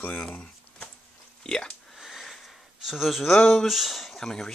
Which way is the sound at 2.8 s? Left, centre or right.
Centre.